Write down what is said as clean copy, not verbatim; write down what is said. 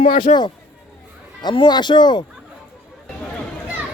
আম্মু আসো, আম্মু আসো।